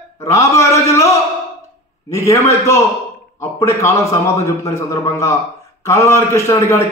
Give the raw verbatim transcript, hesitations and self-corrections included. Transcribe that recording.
రాబోయే రోజుల్లో నీకేమైతో అప్పుడే కాలం సమాధానం చెప్తున్నాను. ఈ సందర్భంగా కల్లారి కృష్ణారెడ్డి గారి.